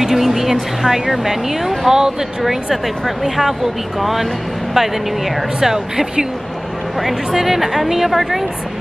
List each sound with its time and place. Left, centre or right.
0.0 s speech: centre
3.3 s speech: centre
5.6 s speech: centre
7.0 s speech: centre